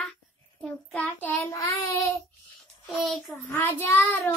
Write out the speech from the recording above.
का कहना है 1000।